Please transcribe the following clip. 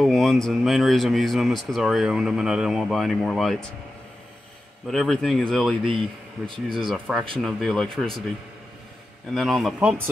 Ones, and the main reason I'm using them is because I already owned them and I didn't want to buy any more lights. But everything is LED, which uses a fraction of the electricity. And then on the pump